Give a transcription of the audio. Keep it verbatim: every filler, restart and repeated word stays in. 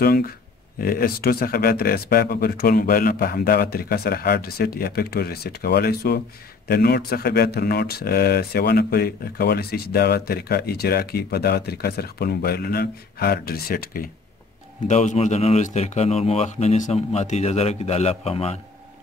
S two څخه بیا تر S five پورې ټول موبایلونه په همدغه طریقه سره hard reset یا factory reset کولی سو. د Note څخه بیا تر Note seven پورې کولی شئ چې دغه طریقه اجرا کړئ، په دغه طریقه سره خپل موبایلونه hard reset کړئ. دا اوس زموږ د نن ورځې طریقه، نور مو وخت نه نیسم، ماته اجازه راکړئ، د الله په امان.